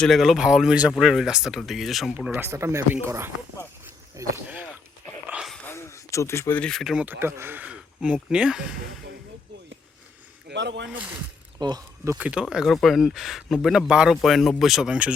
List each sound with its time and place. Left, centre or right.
0.0 s speech: centre
2.3 s speech: right
4.1 s speech: right
4.4 s a sound: centre
5.6 s a sound: left
6.6 s speech: centre
7.0 s speech: right
7.6 s speech: centre
11.6 s speech: right
12.1 s speech: centre